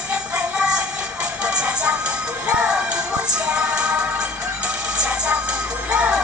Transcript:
年快乐，家家户户乐无疆，家家户户乐。